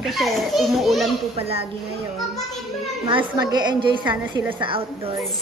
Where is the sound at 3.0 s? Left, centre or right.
Centre.